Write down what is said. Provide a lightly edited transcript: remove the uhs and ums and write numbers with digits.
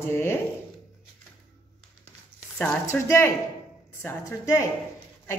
Saturday, Saturday.